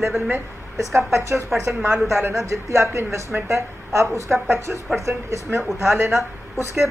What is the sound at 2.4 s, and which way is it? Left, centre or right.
A woman's voice, right.